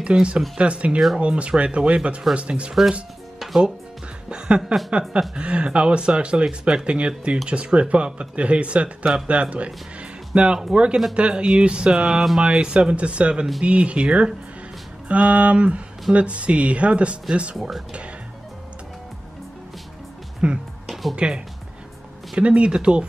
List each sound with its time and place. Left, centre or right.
0.0 s speech: right
4.3 s a sound: centre
5.3 s speech: right
17.6 s speech: centre
20.4 s speech: right
20.8 s music: centre
22.4 s speech: right